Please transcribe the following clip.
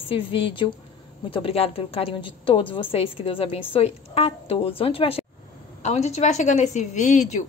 Esse vídeo. Muito obrigada pelo carinho de todos vocês. Que Deus abençoe a todos. Aonde estiver chegando esse vídeo,